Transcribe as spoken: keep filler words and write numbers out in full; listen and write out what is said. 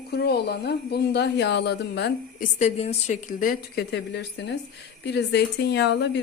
Kuru olanı, bunu da yağladım ben. İstediğiniz şekilde tüketebilirsiniz. Biri zeytinyağlı, biri